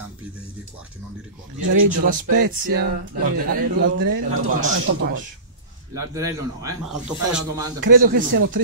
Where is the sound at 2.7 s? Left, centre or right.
Right.